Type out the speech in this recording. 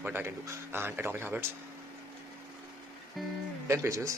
What I can do. And Atomic Habits, 10 pages.